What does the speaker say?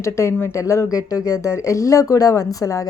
Entertainment, ಎಲ್ಲರೂ get together ಎಲ್ಲ ಕೂಡ ಒಂದ್ಸಲ.